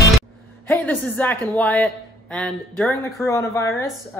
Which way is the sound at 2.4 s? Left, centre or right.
Centre.